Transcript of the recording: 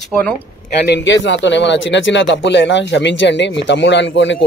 మర్చిపోను. And in case నాతో ఏమైనా చిన్న చిన్న తప్పులైనా క్షమించండి, మీ తమ్ముడు అనుకోని.